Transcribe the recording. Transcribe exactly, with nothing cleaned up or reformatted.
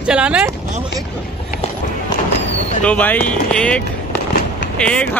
चलाना है तो भाई एक एक।